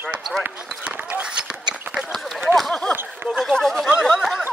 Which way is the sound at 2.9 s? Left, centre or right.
Right.